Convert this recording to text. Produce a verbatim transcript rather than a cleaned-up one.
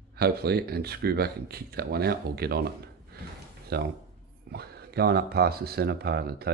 Hopefully, and screw back and kick that one out or get on it. So going up past the centre part of the table.